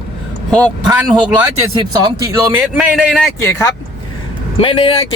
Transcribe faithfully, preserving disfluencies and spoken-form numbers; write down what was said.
หกพันหกร้อยเจ็ดสิบสอง กิโลเมตร ไม่ได้น่าเกลียดครับ ไม่ได้น่าเกลียด